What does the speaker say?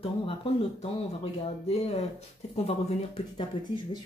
Temps, on va prendre notre temps, on va regarder, peut-être qu'on va revenir petit à petit. Je vais